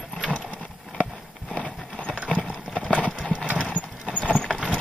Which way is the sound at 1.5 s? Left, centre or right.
Centre.